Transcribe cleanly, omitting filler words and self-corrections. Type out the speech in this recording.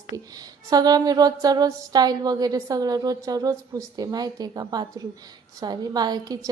सगळं मी रोजचं रोज स्टाईल वगैरे सगळं रोजच्या रोज पुसते, माहिती आहे का. Bathroom, sorry, kitchen.